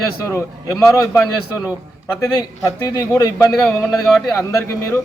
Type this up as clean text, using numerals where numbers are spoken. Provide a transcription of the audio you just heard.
చేస్తున్నారు, ఎంఆర్ఓ ఇబ్బంది చేస్తున్నారు. ప్రతిదీ కూడా ఇబ్బందిగా ఉన్నది. కాబట్టి అందరికీ మీరు.